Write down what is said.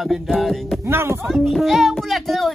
Ɓe ndaare. Naamu fa. E wulate o.